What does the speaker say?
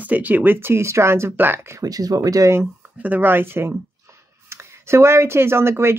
Stitch it with two strands of black, which is what we're doing for the writing. So where it is on the grid,